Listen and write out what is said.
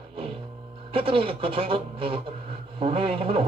그랬더니 그 중국 의회의 힘은.